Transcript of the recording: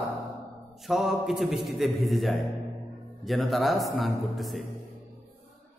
সব কিছু বৃষ্টিতে ভিজে যায়, যেন তারা স্নান করতেছে।